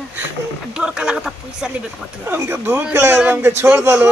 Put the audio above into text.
डर का लगता पैसा लेबे के मतलब। हमके भूख लागल बा, हमके छोड़ दलो।